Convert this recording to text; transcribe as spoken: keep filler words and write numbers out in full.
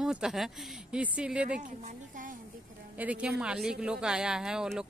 होता है, इसीलिए देखिए मालिक आए हैं, दिख रहे हैं। ये देखिए मालिक लोग आया है, वो लोग।